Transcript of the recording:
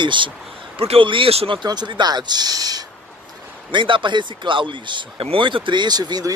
Lixo. Porque o lixo não tem utilidade. Nem dá pra reciclar o lixo. É muito triste vindo.